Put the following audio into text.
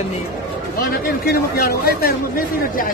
أنا كاين مطيار واي طير ما يصير يرجع.